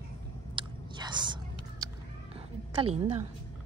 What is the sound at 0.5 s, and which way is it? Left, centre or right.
Chewing, centre.